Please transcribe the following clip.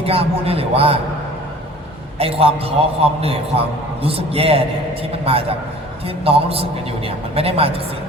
กล้าพูดได้เลยว่า ไอความท้อความเหนื่อยความรู้สึกแย่เนี่ยที่มันมาจากที่น้องรู้สึกกันอยู่เนี่ยมันไม่ได้มาจากสิ่ง